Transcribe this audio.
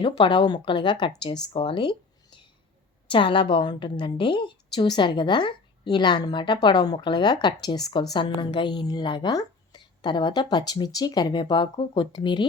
పొడవు ముక్కలుగా కట్ చేసుకోవాలి. చాలా బాగుంటుందండి. చూసారు కదా, ఇలా అనమాట పొడవు ముక్కలుగా కట్ చేసుకోవాలి సన్నంగా ఇలాగా. తర్వాత పచ్చిమిర్చి, కరివేపాకు, కొత్తిమీర.